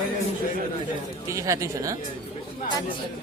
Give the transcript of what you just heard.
300 350 না?